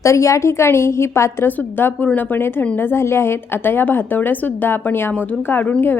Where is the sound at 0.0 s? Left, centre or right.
Left.